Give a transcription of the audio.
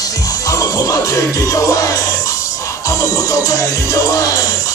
I'ma put my dick in your ass. I'ma put cocaine in your ass.